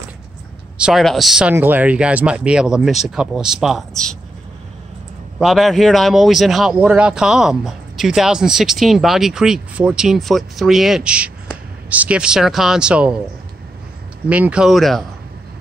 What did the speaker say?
Sorry about the sun glare. You guys might be able to miss a couple of spots. Rob out here at I'mAlwaysInHotWater.com. 2016 Boggy Creek, 14 foot 3 inch. Skiff center console. Minn Kota.